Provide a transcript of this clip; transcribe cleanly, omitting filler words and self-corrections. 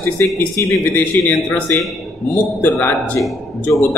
से किसी भी विदेशी नियंत्रण से मुक्त राज्य जो होता।